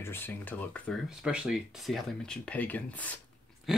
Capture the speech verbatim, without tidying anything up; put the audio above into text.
Interesting to look through, especially to see how they mention pagans.